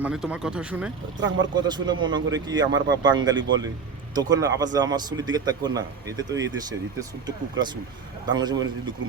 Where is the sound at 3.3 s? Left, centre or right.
Right.